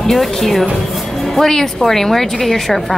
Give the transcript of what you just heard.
You look cute. What are you sporting? Where did you get your shirt from?